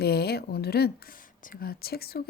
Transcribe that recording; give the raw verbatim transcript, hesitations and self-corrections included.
네, 오늘은 제가 책 속에